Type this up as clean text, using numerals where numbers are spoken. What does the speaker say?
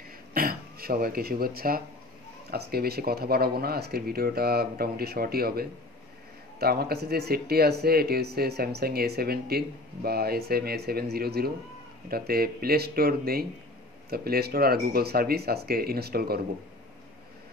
সবাইকে শুভেচ্ছা। আজকে বেশি কথা বাড়াবো না, আজকের ভিডিওটা মোটামুটি শর্টই হবে। তো আমার কাছে যে সেটটি আছে এটি হচ্ছে স্যামসাং A17 বা SMA700। এটাতে প্লে স্টোর নেই, তো প্লে স্টোর আর গুগল সার্ভিস আজকে ইনস্টল করব।